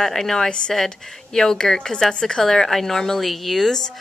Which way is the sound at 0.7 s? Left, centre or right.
Centre.